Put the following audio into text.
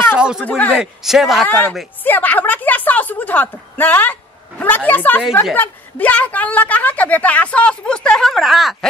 साउस बुझबै, सेवा करबै। सेवा हमरा किया साउस बुझत? नै हमरा किया साउस बुझत? बियाह करलक अहाँ के बेटा आ साउस बुझतै हमरा?